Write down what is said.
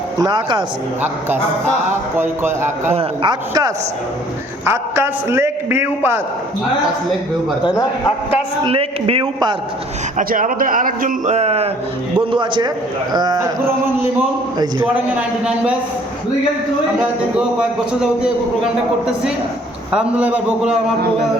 না আকাশ? আকাশ, আ কয় কয় আকাশ। হ্যাঁ, আকাশ, আকাশ lake view park. Akash lake view park. তাই না? আকাশ lake view park. আচ্ছা, আমাদের আরেকজন বন্ধু আছে। সাইফুর রহমান লিমন। এই যে। চুয়াডাঙ্গা 99 ব্যাচ। আমরা দীর্ঘ কয়েক বছর যাবত এই প্রোগ্রামটা করতেছি। আলহামদুলিল্লাহ, এবার বগুড়া আমার প্রোগ্রাম।